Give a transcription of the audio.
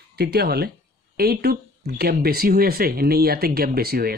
তেতিয়াহ'লে এইটোত গেপ বেছি হৈ আছে নে ইয়াতে গেপ বেছি হৈ আছে?